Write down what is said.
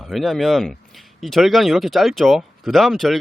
왜냐하면 이 절간이 이렇게 짧죠. 그 다음.